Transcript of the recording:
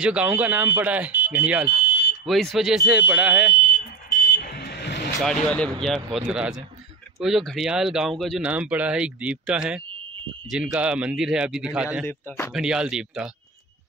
जो गांव का नाम पड़ा है घड़ियाल, वो इस वजह से पड़ा है, गाड़ी वाले भैया बहुत नाराज़ हैं। तो जो घड़ियाल गांव का जो नाम पड़ा है, एक देवता है जिनका मंदिर है, अभी दिखाते हैं, घड़ियाल देवता।